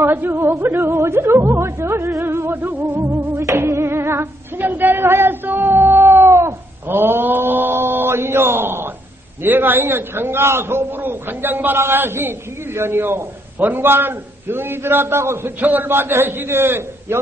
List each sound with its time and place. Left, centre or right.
0.0 s music: right
9.4 s a man's voice: right